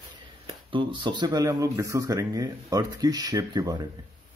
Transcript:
तो सबसे पहले हम लोग डिस्कस करेंगे अर्थ की शेप के बारे में।